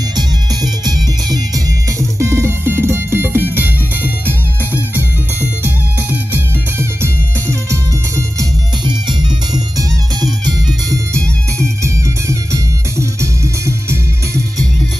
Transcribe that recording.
(no speech)